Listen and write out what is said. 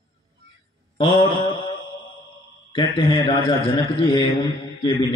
और कहते हैं राजा जनक जी है, उनके भी।